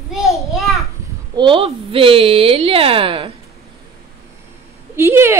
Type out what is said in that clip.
Ovelha. Ovelha. E